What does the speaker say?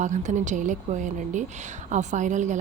అంతా నేను చేయలేకపోయానండి. ఆ ఫైనల్గా.